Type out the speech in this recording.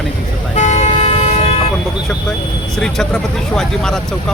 दिसत आहे. आपण बघू शकतोय श्री छत्रपती शिवाजी महाराज चौका.